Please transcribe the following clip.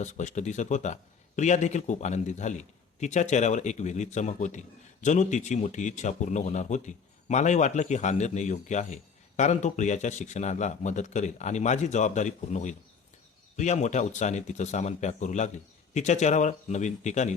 स्पष्ट दिसत होता. प्रिया देखील खूप आनंदित झाली. तिच्या चेहऱ्यावर एक वेगळी चमक होती, जणू तिची मोठी इच्छा पूर्ण होणार होती. मलाही वाटलं की हा निर्णय योग्य आहे, कारण तो प्रियाच्या शिक्षणाला मदत करेल आणि माझी जबाबदारी पूर्ण होईल. प्रिया मोठ्या उत्साहाने तिचं सामान पॅक करू लागली. तिच्या चेहऱ्यावर नवीन ठिकाणी.